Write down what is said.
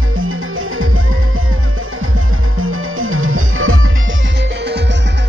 (no speech)